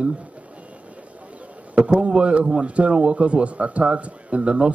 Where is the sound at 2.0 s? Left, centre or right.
Right.